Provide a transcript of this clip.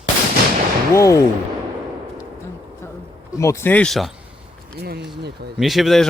Wow. Mocniejsza. No nie powiedział. Mi się wydaje, że